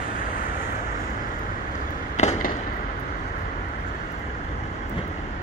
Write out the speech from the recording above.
(no speech)